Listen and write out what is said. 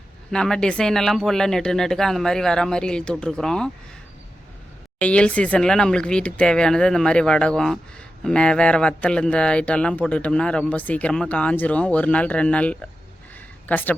நம்ம டிசைனெல்லாம் போடல, நெட்டு நெட்டுக்கா அந்த மாதிரி வர மாதிரி இழுத்து விட்ருக்குறோம். வெயில் சீசனில் நம்மளுக்கு வீட்டுக்கு தேவையானது இந்த மாதிரி வடகம், வேறு வத்தல் இந்த ஐட்டம்லாம் போட்டுக்கிட்டோம்னா ரொம்ப சீக்கிரமாக காஞ்சிரும். ஒரு நாள் 2 நாள்.